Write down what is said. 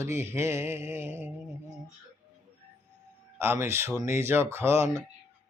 হে। আমি শুনি যখন।